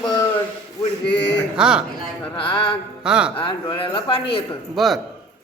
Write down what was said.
गुडघे, रान आणि डोळ्याला पाणी येतं. बर.